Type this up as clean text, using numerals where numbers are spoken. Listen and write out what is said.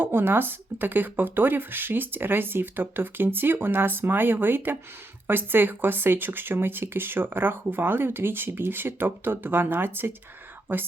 У нас таких повторів 6 разів, тобто в кінці у нас має вийти ось цих косичок, що ми тільки що рахували, вдвічі більші, тобто 12 ось.